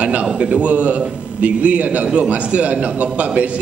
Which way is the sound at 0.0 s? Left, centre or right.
Right.